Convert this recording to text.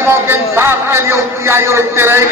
के इंसाफ के लिए उठती आई और उठते रहेगी।